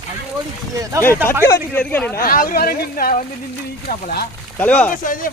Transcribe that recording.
ஏய், கத்தி வச்சுட்டு எதுக்கு நீ? அவரு வேற நின்னு வந்து நின்னு நிக்கிறா போல. தலைவா.